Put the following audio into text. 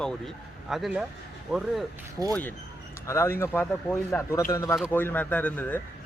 பகுதி. அதில் ஒரு கோயில், அதாவது இங்கே பார்த்தா கோயில் தான், தூரத்துல இருந்து பார்க்க கோயில் மாதிரி தான் இருந்தது.